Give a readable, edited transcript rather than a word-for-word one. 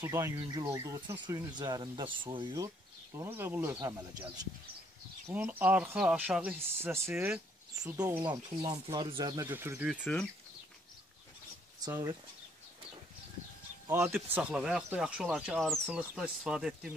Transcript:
Sudan yüngül olduğu üçün suyun üzərində soyuyur, donur və bu lövhə əmələ gəlir. Bunun arxa aşağı hissəsi suda olan tullantıları üzərinə götürdüyü üçün adi bıçaqla və yaxud da yaxşı olar ki, arıçılıqda istifadə etdiyimiz.